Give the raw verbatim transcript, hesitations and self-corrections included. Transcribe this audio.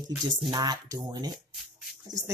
You're just not doing it. I just think.